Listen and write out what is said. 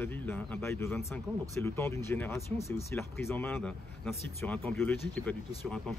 La ville un bail de 25 ans, donc c'est le temps d'une génération, c'est aussi la reprise en main d'un site sur un temps biologique et pas du tout sur un temps.